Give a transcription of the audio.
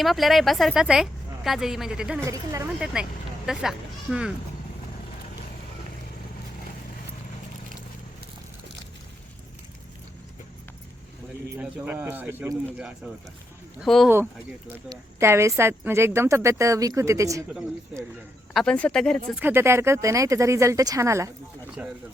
आपल्या रायबासारखाच आहे. काजळी म्हणजे ते धनगरी खिल्लार म्हणतात नाही तसा. एकदम असा होता. हो. हा घेतला तेव्हा. त्यावेळेस म्हणजे एकदम तब्येत वीक होती त्याची. चांगलीच तयारी झाली. आपण स्वतः घरचंच खाद्य तयार करतोय ना, त्याचा रिझल्ट छान आला. तयार.